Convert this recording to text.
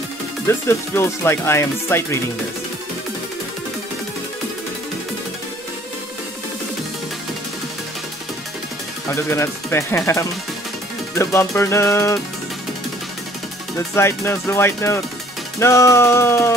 This just feels like I am sight reading this. I'm just gonna spam the bumper notes, the side notes, the white notes. No!